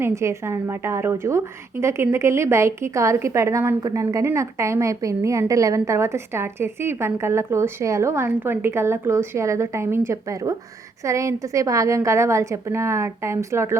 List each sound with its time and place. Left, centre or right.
0.0 s a woman's voice: right